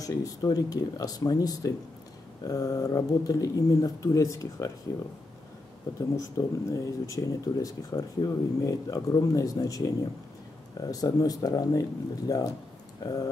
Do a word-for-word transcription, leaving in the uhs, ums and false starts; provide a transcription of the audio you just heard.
Историки, османисты работали именно в турецких архивах, потому что изучение турецких архивов имеет огромное значение. С одной стороны, для